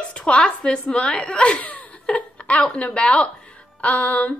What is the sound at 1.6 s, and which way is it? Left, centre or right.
Laughter, left.